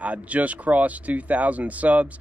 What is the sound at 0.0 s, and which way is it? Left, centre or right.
Speech, right.